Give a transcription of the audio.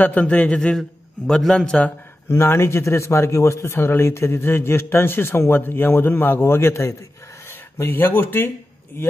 तंत्र यांच्यातील बदलांचा नाणी, चित्रे, स्मारके, वस्तू संग्रहालय इत्यादी तसेच ज्येष्ठांशी संवाद यामधून मागोवा घेता येते. म्हणजे ह्या गोष्टी.